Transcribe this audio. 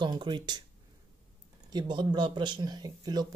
Concrete. ये बहुत बड़ा प्रश्न है कि लोग।